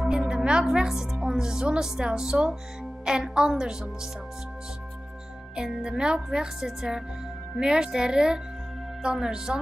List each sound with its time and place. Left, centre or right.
0.1 s a woman's voice: centre
5.6 s a woman's voice: centre
5.9 s a woman's voice: centre